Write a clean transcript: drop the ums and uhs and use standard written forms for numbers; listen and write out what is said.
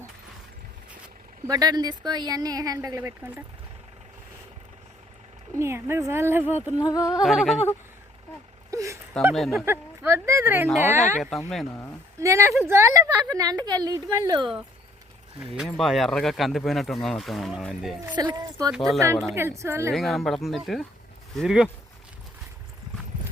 బొడ్డని తీసుకో, ఇవన్నీ హ్యాండ్ బ్యాగ్లో పెట్టుకుంటా. నీ ఎండకు చల్లపోతున్నావా? కానీ కానీ తమ్మలేను. వద్దు. నవ్వకాకే తమ్మలేను. నేను అసలు జోలేపోతున్నా ఎండకెళ్ళి ఇటు మళ్ళీ. ఏం బా ఎర్రగా కందిపోయినట్టు ఉన్నట్టు ఉన్నావు. అసలు పొద్దు కంటికెళ్ళి చూడలే. ఏం కనపడుతుంది ఇటు? ఇదిగో.